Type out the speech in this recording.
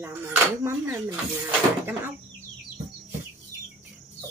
Làm nước mắm nên mình chấm ốc.